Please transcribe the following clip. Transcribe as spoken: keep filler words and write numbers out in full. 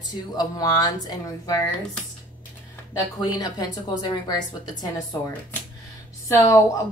Two of Wands in reverse. The Queen of Pentacles in reverse with the Ten of Swords. So